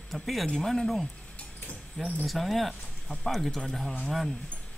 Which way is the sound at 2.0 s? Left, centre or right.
Centre.